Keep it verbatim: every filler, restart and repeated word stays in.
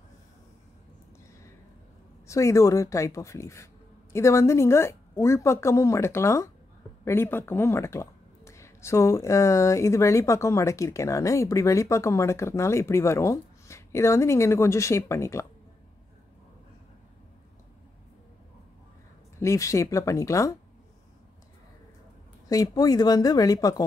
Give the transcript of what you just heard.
So இது ஒரு type of leaf. இதை வந்து நீங்கள் உள்பக்கமும் மடக்கலாம், வெளிப்பக்கமும் மடக்கலாம். ஸோ இது வெளிப்பக்கம் மடக்கியிருக்கேன் நான். இப்படி வெளிப்பக்கம் மடக்கிறதுனால இப்படி வரும். இதை வந்து நீங்கள் இன்னும் கொஞ்சம் ஷேப் பண்ணிக்கலாம், லீஃப் ஷேப்பில் பண்ணிக்கலாம். ஸோ இப்போது இது வந்து வெளிப்பக்கம்.